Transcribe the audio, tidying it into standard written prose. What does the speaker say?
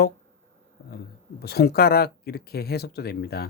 뭐 손가락 이렇게 해석도 됩니다.